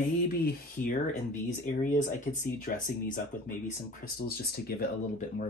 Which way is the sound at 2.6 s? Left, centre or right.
Left.